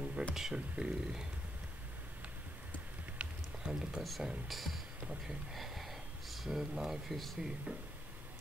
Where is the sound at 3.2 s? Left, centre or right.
Centre.